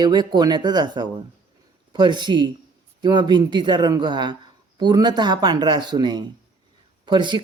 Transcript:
वायव्य कोण्यातच असावं. फरशी किंवा भिंतीचा रंग हा पूर्णतः पांढरा असू नये. फरशी.